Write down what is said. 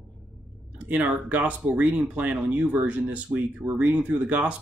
In our gospel reading plan on YouVersion this week, we're reading through the Gospel.